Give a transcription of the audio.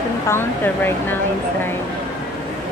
Counter right now inside.